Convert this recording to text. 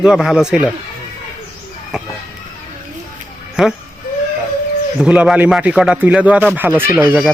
দেওয়া ভালো ছিল। হ্যাঁ, ধুলাবালি মাটি কটা তুলে দেওয়া তো ভালো ছিল ওই জায়গা।